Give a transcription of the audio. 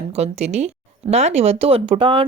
ಅನ್ಕೊತೀನಿ. ನಾನಿವತ್ತು ಒಂದು ಪುಟಾಣಿ.